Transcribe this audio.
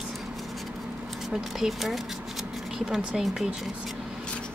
Or the paper. I keep on saying pages.